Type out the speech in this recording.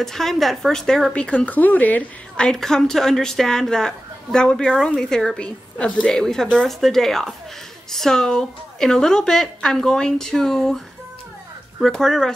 The time that first therapy concluded, I'd come to understand that that would be our only therapy of the day. We've had the rest of the day off. So in a little bit, I'm going to record a